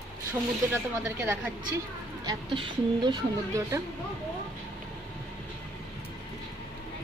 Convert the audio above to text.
সমুদ্রটা তোমাদেরকে দেখাচ্ছি, এত সুন্দর সমুদ্রটা।